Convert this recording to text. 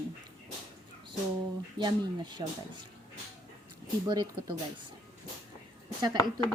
So, yummy na siya, guys. Favorite ko to, guys. At saka ito.